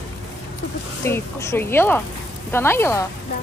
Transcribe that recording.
Ты что, ела? Да она ела? Да.